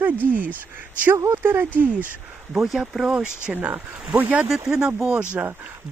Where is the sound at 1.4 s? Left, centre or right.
Right.